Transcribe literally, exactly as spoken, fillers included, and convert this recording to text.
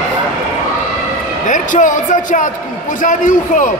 Verčo, od začátku, pořádný úchop.